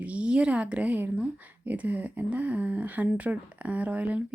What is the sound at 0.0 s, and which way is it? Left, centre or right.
A woman's voice, right.